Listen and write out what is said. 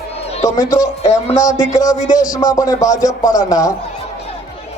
તો મિત્રો, એમના દીકરા વિદેશમાં ભણે ભાજપ વાળાના.